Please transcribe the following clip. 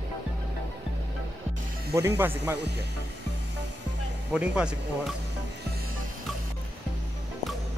Boarding pass ꯀꯃꯥꯏ ꯎꯠꯀꯦ? Boarding pass, oh.